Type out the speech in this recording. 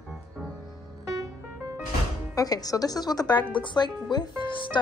Okay, so this is what the bag looks like with stuff.